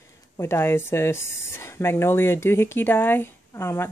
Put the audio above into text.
What dye is this? Magnolia Doohickey dye.